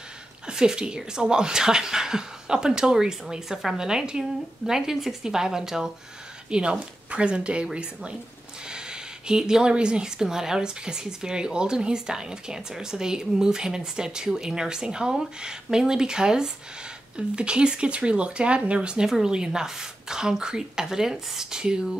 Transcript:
50 years, a long time, up until recently. So from the 1965 until, you know, present day recently. The only reason he's been let out is because he's very old and he's dying of cancer. So they move him instead to a nursing home, mainly because the case gets relooked at and there was never really enough concrete evidence to